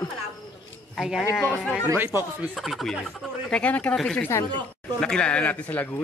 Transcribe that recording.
Ayan. Di ba i-focus mo sa kay Kuya? Teka, nagkapapicture sa amin. Nakilala natin sa Laguna.